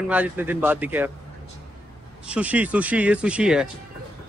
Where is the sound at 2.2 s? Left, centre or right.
Centre.